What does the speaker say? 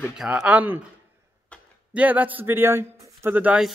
Good car. Yeah, that's the video for the day.